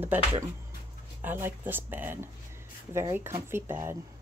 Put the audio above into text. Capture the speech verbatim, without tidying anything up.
The bedroom. I like this bed. Very comfy bed.